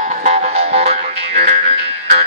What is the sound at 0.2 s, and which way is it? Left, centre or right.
Music, right.